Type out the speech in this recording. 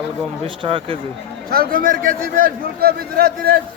শালগম 20 টাকা KG. শালগমের KG বেশ, ফুলকপি জোড়া 30।